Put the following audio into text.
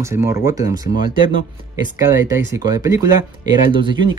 El modo robot, tenemos el modo alterno, escala de detalles y de película, Heraldos de Unicorn.